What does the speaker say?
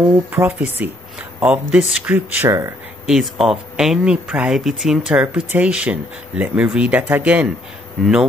Prophecy of the scripture is of any private interpretation. Let me read that again. No.